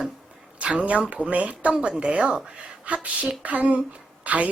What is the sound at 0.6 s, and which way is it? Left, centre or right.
A woman's voice, right.